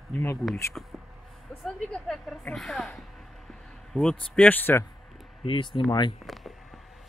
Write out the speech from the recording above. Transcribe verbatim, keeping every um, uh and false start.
Не могу, Ильшка. Посмотри, какая красота. Вот спешься и снимай.